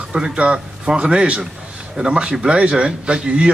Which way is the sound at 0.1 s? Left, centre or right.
Centre.